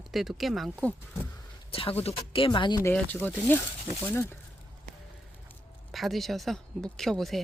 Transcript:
목대도 꽤 많고 자구도 꽤 많이 내어주거든요. 요거는 받으셔서 묵혀보세요.